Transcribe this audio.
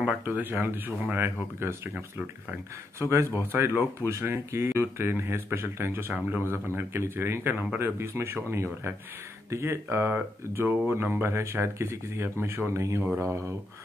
Back to the channel, this is I hope you guys doing absolutely fine. So guys, बहुत सारे लोग पूछ रहे हैं कि जो ट्रेन है, स्पेशल ट्रेन जो शामली मुजफ्फरनगर के लिए चल रही है, इनका नंबर अभी इसमें शो नहीं हो रहा है। देखिए, जो नंबर है शायद किसी किसी ऐप में शो नहीं हो रहा हो।